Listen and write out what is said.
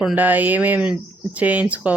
ఏమేమి చేయించుకోవాలి.